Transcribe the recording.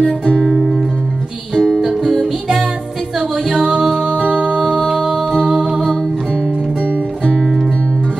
じっと踏み出せそうよ。